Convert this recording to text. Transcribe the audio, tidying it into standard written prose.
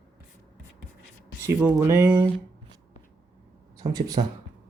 15분의 34.